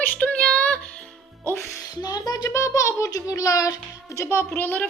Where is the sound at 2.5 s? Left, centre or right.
Left.